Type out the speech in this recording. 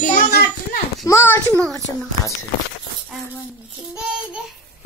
म गर्छु, म गर्छु, म गर्छु।